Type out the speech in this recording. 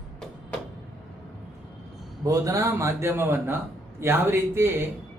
ಬೋಧನಾ ಮಾಧ್ಯಮವನ್ನು ಯಾವ ರೀತಿ.